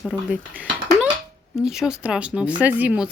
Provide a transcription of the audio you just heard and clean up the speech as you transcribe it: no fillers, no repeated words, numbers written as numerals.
Робити. Ну, нічого страшного, все зиму.